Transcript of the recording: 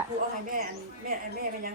กูเอาให้แม่อันแม่แม่ไปยัง